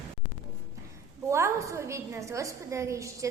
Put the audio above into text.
Благословіть нас, господарі,